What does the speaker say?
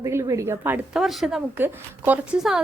എന്തെങ്കിലും മേടിക്കാം. അപ്പോൾ അടുത്ത വർഷം നമുക്ക് കുറച്ച് സാധനം.